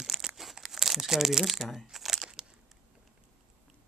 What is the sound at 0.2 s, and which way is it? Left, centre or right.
Crumpling, centre.